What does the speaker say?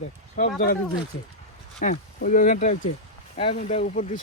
সব জায়গা দিয়ে ঝুলছে। হ্যাঁ, ওই যে ওখানটা হচ্ছে একদম দেখ উপর দিয়ে।